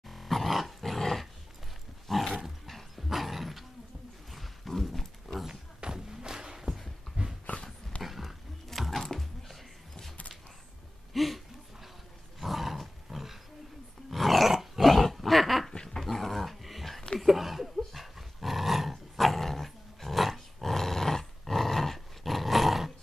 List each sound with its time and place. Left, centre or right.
0.1 s dog: centre
4.3 s a sound: centre
5.9 s a sound: centre
7.1 s dog: centre
7.5 s dog: left
8.0 s a sound: centre
8.6 s music: centre
11.1 s a sound: centre
12.4 s roar: centre
14.1 s dog: centre
15.7 s dog: left
16.0 s dog: centre